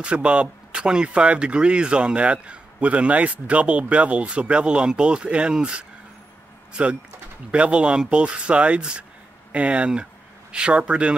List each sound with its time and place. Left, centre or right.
0.0 s speech: centre